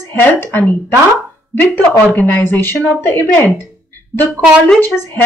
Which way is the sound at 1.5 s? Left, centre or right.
Left.